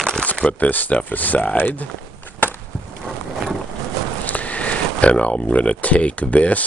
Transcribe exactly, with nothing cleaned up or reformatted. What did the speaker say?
Let's put this stuff aside. And I'm gonna take this.